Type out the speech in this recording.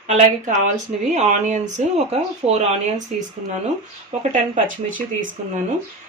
అలాగే కావాల్సినవి ఆనియన్స్, ఒక 4 ఆనియన్స్ తీసుకున్నాను, ఒక 10 పచ్చిమిర్చి తీసుకున్నాను.